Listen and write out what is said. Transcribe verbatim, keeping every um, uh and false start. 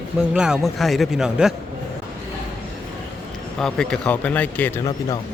เมืองลาวเมืองไทยเด้อพี่น้องเด้อ พาไปกับเขาเป็นไล่เกตเนาะพี่น้อง。